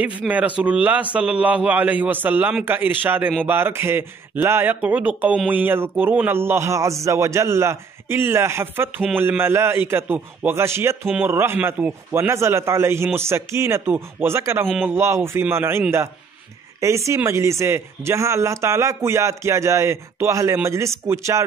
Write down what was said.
में रसूलुल्लाह सल्लल्लाहु अलैहि वसल्लम का इरशाद मुबारक है, ला यक़उदु क़ौमुन यज़कुरून अल्लाह अज़्ज़ व जल्ल इल्ला हफ़्फ़तहुमुल मलाइकतु व ग़शियतहुमुर रहमतु व नज़लत अलैहिमुस सकीनतु व ज़करहुमुल्लाहु फ़ी मन इंदह। ऐसी मजलिस है जहाँ अल्लाह ताला को याद किया जाए तो अहले मजलिस को चार।